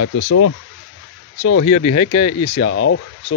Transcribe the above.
So, hier die Hecke ist ja auch so.